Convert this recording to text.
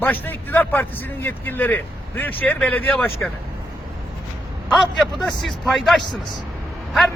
Başta iktidar partisinin yetkilileri, Büyükşehir Belediye Başkanı. Altyapıda siz paydaşsınız. Her